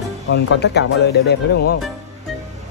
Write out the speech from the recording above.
Còn tất cả mọi lời đều đẹp hết đúng không?